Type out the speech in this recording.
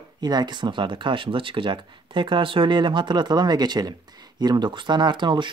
İleriki sınıflarda karşımıza çıkacak. Tekrar söyleyelim, hatırlatalım ve geçelim. 29 tane harften oluşuyor.